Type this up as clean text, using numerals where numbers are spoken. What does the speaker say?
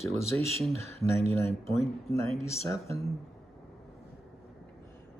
Utilization 99.97.